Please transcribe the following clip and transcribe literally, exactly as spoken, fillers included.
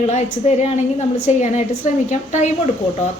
അയച്ചു തരികയാണെങ്കിൽ നമ്മൾ ചെയ്യാനായിട്ട് ശ്രമിക്കാം. ടൈം എടുക്കും കേട്ടോ.